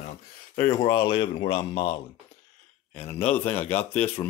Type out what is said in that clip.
There where I live and where I'm modeling. And another thing, I got this from